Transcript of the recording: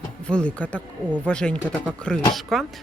Велика так, о, важенька така кришка.